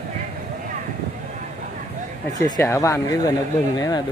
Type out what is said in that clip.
Chia sẻ các bạn cái vườn lộc bừng đấy là.